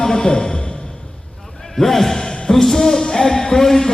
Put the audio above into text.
Yes, Thrissur and Kozhikode.